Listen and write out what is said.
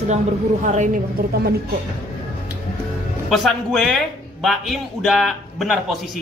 Sedang berhuru hara ini, Bang, terutama Niko. Pesan gue, Baim udah benar posisi.